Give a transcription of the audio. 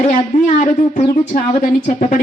అగ్ని ఆరదు, పురుగు చావదని చెప్పబడి.